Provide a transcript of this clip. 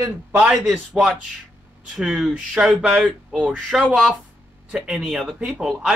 Didn't buy this watch to showboat or show off to any other people. I